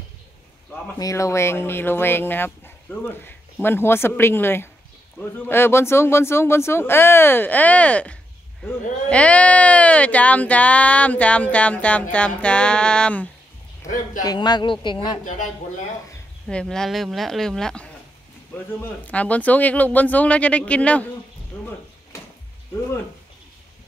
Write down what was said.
มีระแวง มีระแวงนะครับ เหมือนหัวสปริงเลย เออ บนสูง บนสูง บนสูง เออ เออ เออ จำ จำ จำ จำ จำ จำ จำ เก่งมากลูก เก่งมาก จะได้ผลแล้ว เริ่มแล้ว เริ่มแล้ว เริ่มแล้ว บนสูงอีกลูก บนสูงแล้วจะได้กินแล้ว ซื้อมัน ซื้อมัน